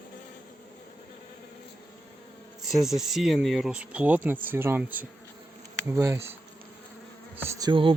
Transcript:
Це засіяний розплод на цій рамці. Весь. З цього.